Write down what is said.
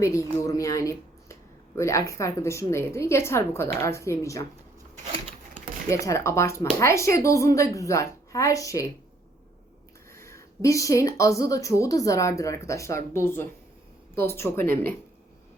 Beri yiyorum yani. Böyle erkek arkadaşım da yedi. Yeter bu kadar. Artık yemeyeceğim. Yeter, abartma. Her şey dozunda güzel. Her şey. Bir şeyin azı da çoğu da zarardır arkadaşlar. Dozu. Doz çok önemli.